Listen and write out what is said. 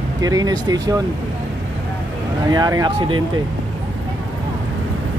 Quirino Station. Nangyaring aksidente.